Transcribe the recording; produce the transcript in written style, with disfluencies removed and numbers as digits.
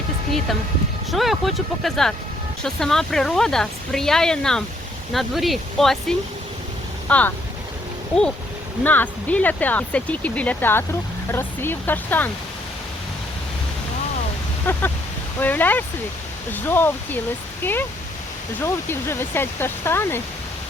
З квітами. Що я хочу показати? Що сама природа сприяє нам. На дворі осінь, а у нас біля театру, це тільки біля театру, розцвів каштан. Вау! Уявляєш собі? Жовті листки, жовті вже висять каштани.